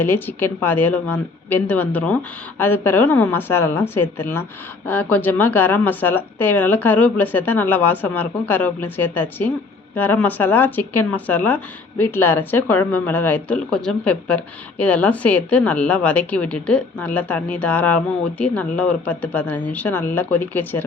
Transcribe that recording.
அதிலே சிக்கன் பாதியளவு வெந்து வந்துடும். அது பிறகு நம்ம மசாலாலாம் சேர்த்துடலாம். கொஞ்சமாக கரம் மசாலா, தேவையான கருவேப்பிலை சேர்த்தா நல்லா வாசமாக இருக்கும். கருவேப்பிலையும் சேர்த்தாச்சு. கரம் மசாலா, சிக்கன் மசாலா, வீட்டில் அரைச்ச குழம்பு மிளகாய்த்தூள், கொஞ்சம் பெப்பர், இதெல்லாம் சேர்த்து நல்லா வதக்கி விட்டுட்டு நல்லா தண்ணி தாராளமாக ஊற்றி நல்லா ஒரு 10-15 நிமிஷம் நல்லா கொதிக்க வச்சிருங்க.